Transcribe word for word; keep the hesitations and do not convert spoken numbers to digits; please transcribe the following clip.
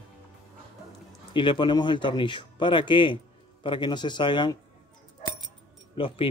Y le ponemos el tornillo. ¿Para qué? Para que no se salgan los pines.